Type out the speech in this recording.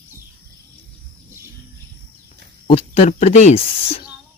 Uttar Pradesh.